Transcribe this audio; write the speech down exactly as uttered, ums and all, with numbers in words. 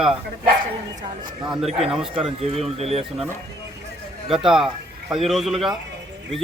అక్కడ తీసుకెళ్ళండి చాలు. నా అందరికీ నమస్కారం, జేవీఎం తెలియజేస్తున్నాను. గత పది రోజులుగా.